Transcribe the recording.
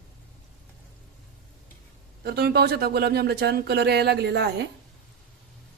तर तुम्ही पाहू शकता गुलाबजामला छान कलर यायला लागलेला आहे.